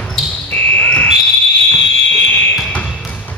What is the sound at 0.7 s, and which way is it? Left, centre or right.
Fire alarm, left.